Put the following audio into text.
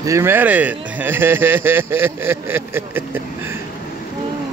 He made it.